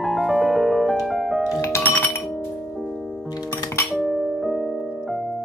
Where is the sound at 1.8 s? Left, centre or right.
Left.